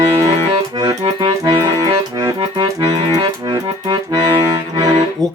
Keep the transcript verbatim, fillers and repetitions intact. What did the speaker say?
У.